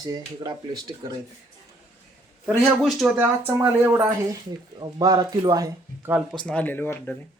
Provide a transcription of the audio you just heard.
इकडं आपले स्टिकर आहेत. तर ह्या गोष्टी होत्या. आजचा माल एवढा आहे, एक 12 किलो आहे, कालपासून आलेले ऑर्डर आहे.